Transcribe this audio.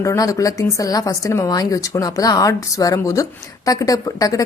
அதுக்குள்ள திங்ஸ் எல்லாம் ஃபஸ்ட்டு நம்ம வாங்கி வச்சுக்கணும். அப்போ தான் ஆர்டர்ஸ் வரும்போது டக்கு டக்கு டக்கு.